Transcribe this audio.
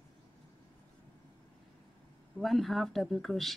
1 half double crochet.